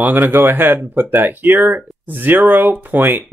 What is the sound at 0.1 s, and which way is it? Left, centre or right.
Speech, right.